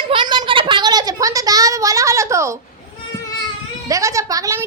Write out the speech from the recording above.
Phone phone করে পাগল হচ্ছে। ফোন তো দেওয়া হবে বলা হলো তো। দেখেছো পাগলামি।